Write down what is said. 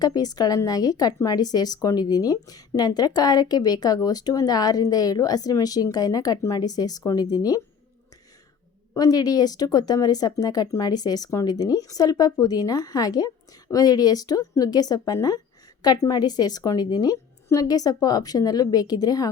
ಪೀಸ್ಗಳನ್ನಾಗಿ cut ಮಾಡಿ ಸೇರಿಸ್ಕೊಂಡಿದ್ದೀನಿ. ನಂತರ ಖಾರಕ್ಕೆ ಬೇಕಾಗುವಷ್ಟು ಒಂದು 6ರಿಂದ 7 ಹಸಿರು ಮೆಣಸಿನ್ಕಾಯಿನ ಕಟ್ ಮಾಡಿ ಸೇರಿಸ್ಕೊಂಡಿದ್ದೀನಿ. ಒಂದು ಇಡಿಯಷ್ಟು ಕೊತ್ತಂಬರಿ ಸೊಪ್ಪನ್ನ ಕಟ್ ಮಾಡಿ ಸೇರಿಸ್ಕೊಂಡಿದ್ದೀನಿ. ಸ್ವಲ್ಪ ಪುದೀನ ಹಾಗೆ ಒಂದು ಇಡಿಯಷ್ಟು ನುಗ್ಗೆ ಸೊಪ್ಪನ್ನು ಕಟ್ ಮಾಡಿ ಸೇರಿಸ್ಕೊಂಡಿದ್ದೀನಿ. ನುಗ್ಗೆ ಸೊಪ್ಪು ಆಪ್ಷನಲ್ಲೂ ಬೇಕಿದ್ದರೆ.